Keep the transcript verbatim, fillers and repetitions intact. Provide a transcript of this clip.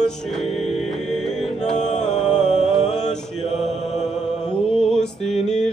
Души нашя. Пустыни.